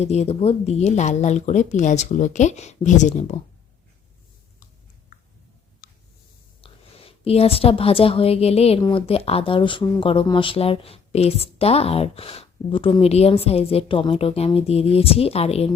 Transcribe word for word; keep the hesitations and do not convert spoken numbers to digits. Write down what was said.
দিয়ে দেবো, দিয়ে লাল লাল করে পেঁয়াজগুলোকে ভেজে নেব। পেঁয়াজটা ভাজা হয়ে গেলে এর মধ্যে আদা রসুন গরম মশলার পেস্টটা আর দুটো মিডিয়াম সাইজের টমেটোকে আমি দিয়ে দিয়েছি। আর এর